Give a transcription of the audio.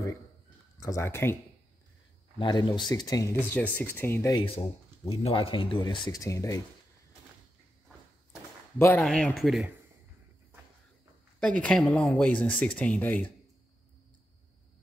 Because I can't. Not in those 16. This is just 16 days, so we know I can't do it in 16 days. But I am pretty. I think it came a long ways in 16 days.